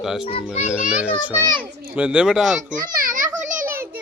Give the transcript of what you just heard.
કાશ mummy લઈ છે. મેં દે બેટા હરખું.